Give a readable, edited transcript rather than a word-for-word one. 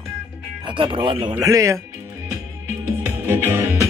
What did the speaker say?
Acá probando con los LEA.